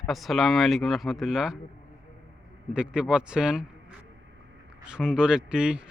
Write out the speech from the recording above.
আসসালামু আলাইকুম রহমতুল্লাহ। দেখতে পাচ্ছেন সুন্দর একটি।